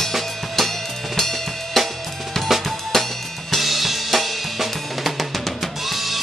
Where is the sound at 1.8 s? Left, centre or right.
Centre.